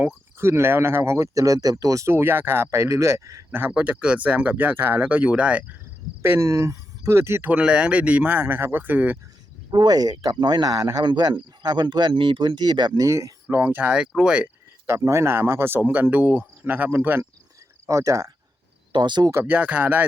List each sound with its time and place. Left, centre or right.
0.3 s speech: right
2.0 s speech: right
3.7 s speech: centre
6.4 s speech: right
7.1 s speech: right
7.5 s speech: centre
9.7 s speech: right
13.0 s cricket: right
13.5 s speech: right
14.8 s speech: right
17.8 s cricket: right
18.9 s speech: right
19.5 s speech: right